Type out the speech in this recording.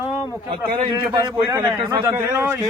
અત્યારે ઇનકે પાસ કોઈ કલેક્ટર સાહેબ.